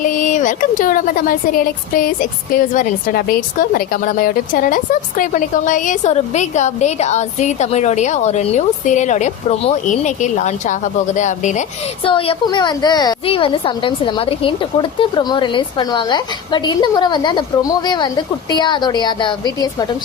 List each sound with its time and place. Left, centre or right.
0.0 s a woman's voice: left; by 19.9 s centre